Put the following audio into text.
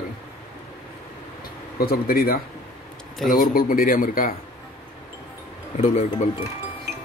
Close-up தெரியுதா? அந்த ஒரு பல்ப் மட்டும் எரியாமல் இருக்கா? நடுவில் இருக்க பல்பு.